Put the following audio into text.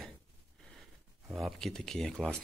Лапки такие классные.